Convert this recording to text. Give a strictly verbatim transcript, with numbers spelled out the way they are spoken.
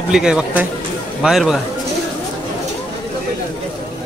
Public आहे बघताय, बाहेर बघा.